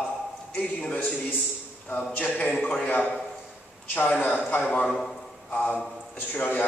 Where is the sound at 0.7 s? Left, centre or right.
Left.